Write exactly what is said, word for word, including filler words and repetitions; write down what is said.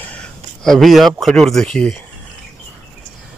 अभी आप खजूर देखिए।